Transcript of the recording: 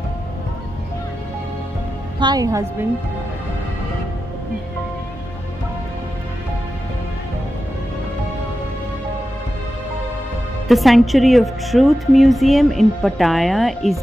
Hi, husband. The Sanctuary of Truth Museum in Pattaya is